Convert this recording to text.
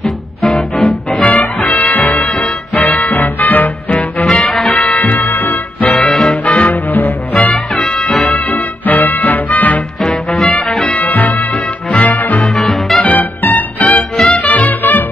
(no speech)